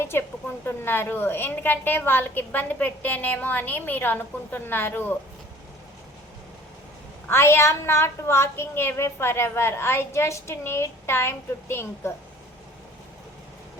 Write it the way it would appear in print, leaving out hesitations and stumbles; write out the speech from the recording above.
చెప్పుకుంటున్నారు. ఎందుకంటే వాళ్ళకి ఇబ్బంది పెట్టానేమో అని మీరు అనుకుంటున్నారు. I am not walking away forever. I just need time to think.